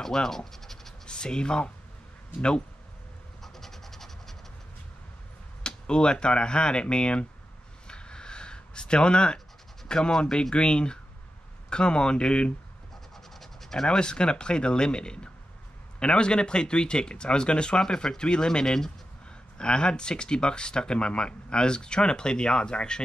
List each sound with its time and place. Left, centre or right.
0.0 s scratch: centre
1.0 s speech: left
3.4 s scratch: centre
5.6 s speech: left
7.9 s a sound: left
9.8 s speech: centre
13.1 s scratch: centre
13.8 s speech: left